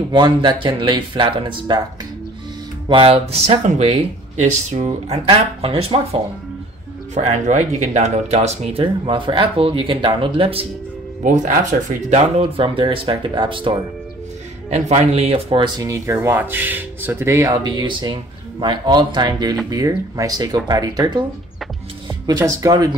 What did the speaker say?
One that can lay flat on its back. While the second way is through an app on your smartphone. For Android, you can download Gaussmeter, while for Apple, you can download Lepsy. Both apps are free to download from their respective app store. And finally, of course, you need your watch. So today I'll be using my all-time daily beer, my Seiko Paddy Turtle, which has guarded